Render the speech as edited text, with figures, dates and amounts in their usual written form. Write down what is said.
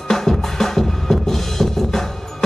(no speech)